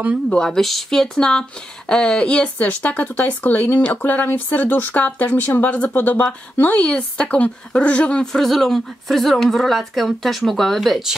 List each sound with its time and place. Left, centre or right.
0.3 s speech: centre